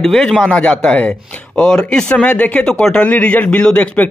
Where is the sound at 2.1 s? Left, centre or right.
Left.